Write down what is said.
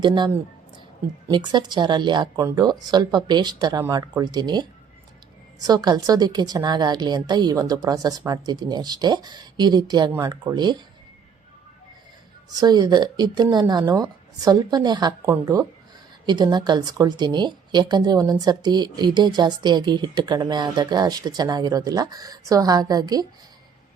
ಇದನ್ನು ಮಿಕ್ಸರ್ ಜಾರಲ್ಲಿ ಹಾಕ್ಕೊಂಡು ಸ್ವಲ್ಪ ಪೇಸ್ಟ್ ಥರ ಮಾಡ್ಕೊಳ್ತೀನಿ. ಸೊ ಕಲಸೋದಕ್ಕೆ ಚೆನ್ನಾಗಾಗಲಿ ಅಂತ ಈ ಒಂದು ಪ್ರಾಸೆಸ್ ಮಾಡ್ತಿದ್ದೀನಿ ಅಷ್ಟೇ. ಈ ರೀತಿಯಾಗಿ ಮಾಡ್ಕೊಳ್ಳಿ. ಸೊ ಇದನ್ನು ನಾನು ಸ್ವಲ್ಪನೇ ಹಾಕ್ಕೊಂಡು ಇದನ್ನು ಕಲಿಸ್ಕೊಳ್ತೀನಿ. ಯಾಕಂದರೆ ಒಂದೊಂದು ಸರ್ತಿ ಇದೇ ಜಾಸ್ತಿಯಾಗಿ ಹಿಟ್ಟು ಕಡಿಮೆ ಆದಾಗ ಅಷ್ಟು ಚೆನ್ನಾಗಿರೋದಿಲ್ಲ. ಸೊ ಹಾಗಾಗಿ.